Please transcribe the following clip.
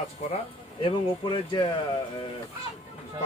কাজ করা এবং ওপরের যে।